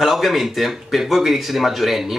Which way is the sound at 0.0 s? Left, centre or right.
Centre.